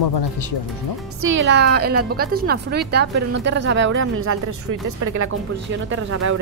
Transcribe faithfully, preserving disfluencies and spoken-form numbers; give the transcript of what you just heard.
Molt beneficiosos, no? Sí, la- l'advocat és una fruita, però no té res a veure amb les altres fruites perquè la composició no té res a veure.